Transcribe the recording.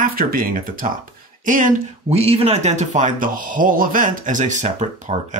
After being at the top. And we even identified the whole event as a separate part.